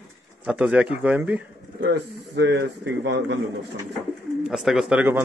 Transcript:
A to z jakich gołębi? To jest z tych Van Lunów samca. A z tego starego Van